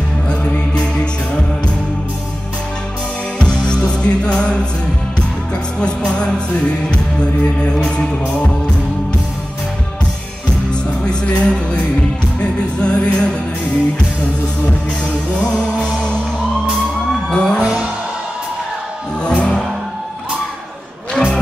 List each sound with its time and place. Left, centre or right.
0.3 s music: left
3.3 s music: centre
5.8 s music: centre
7.7 s music: centre
10.7 s music: centre
17.3 s music: centre
19.2 s music: centre
21.2 s music: left